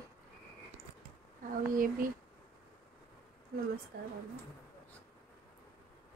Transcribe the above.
ଆଉ ଇଏ ବି। ନମସ୍କାର ବାବା।